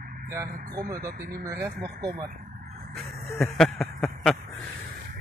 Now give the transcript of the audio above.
Krijg een kromme dat hij niet meer recht mag komen.